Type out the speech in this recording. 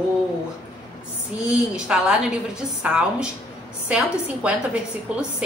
Sim, está lá no livro de Salmos 150, versículo 6.